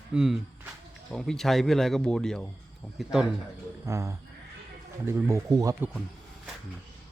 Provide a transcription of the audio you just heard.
ของพี่ชัยพี่อะไรก็โบเดียว ของพี่ต้น อันนี้เป็นโบคู่ครับทุกคน